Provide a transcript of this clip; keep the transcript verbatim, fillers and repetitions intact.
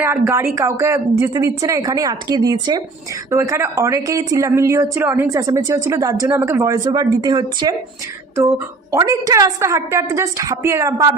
আর গাড়ি কাউকে যেতে দিচ্ছে না, এখানে আটকে দিয়েছে। তো এখানে অনেকেই চিল্লামিল্লি হচ্ছিলো, অনেক চেঁচামেচি হচ্ছিলো, তার জন্য আমাকে ভয়েস ওভার দিতে হচ্ছে। তো অনেকটা রাস্তা হাঁটতে হাঁটতে জাস্ট হাঁপিয়ে গেলাম, পা।